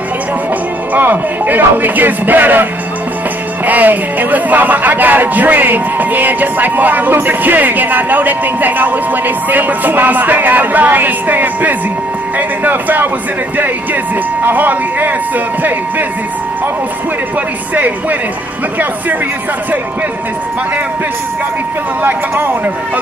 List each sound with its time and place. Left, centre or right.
0.9 s speech: right
14.4 s speech: right
22.0 s speech: right